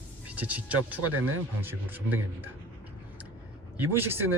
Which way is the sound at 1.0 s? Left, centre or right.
Right.